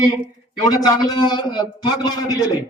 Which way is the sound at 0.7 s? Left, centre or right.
Centre.